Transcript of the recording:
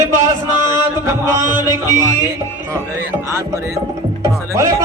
पारसनाथ भगवान की. तर आजपर्यंत सलग.